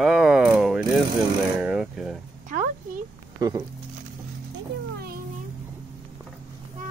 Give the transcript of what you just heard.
Oh, it is in there. Okay. Told you.